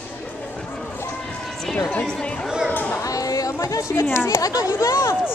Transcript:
See you guys later. Bye. Oh my gosh, you got to see it. I thought you left.